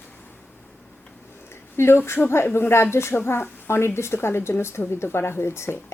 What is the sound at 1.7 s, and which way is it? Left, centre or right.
Speech, left.